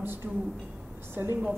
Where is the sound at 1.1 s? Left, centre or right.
Right.